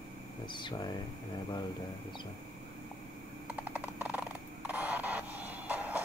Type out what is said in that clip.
Let's try enable this one.